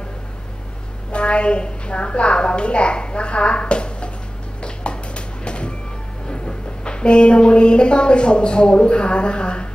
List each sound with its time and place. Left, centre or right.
1.1 s a woman's voice: left
4.6 s music: left
6.2 s speech: left